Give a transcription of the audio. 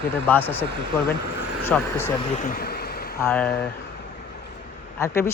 বাস আছে, কী করবেন, সব কিছু এভরিথিং। আর আরেকটা।